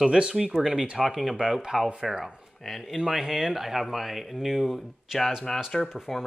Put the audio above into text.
So this week we're going to be talking about Pau Ferro. And in my hand, I have my new Jazzmaster Performer